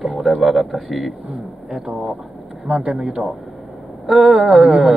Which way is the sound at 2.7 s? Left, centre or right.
Right.